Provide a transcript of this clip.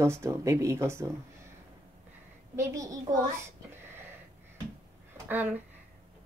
Eagles do? Baby eagles do? Baby eagles.